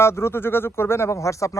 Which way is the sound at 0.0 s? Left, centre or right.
Left.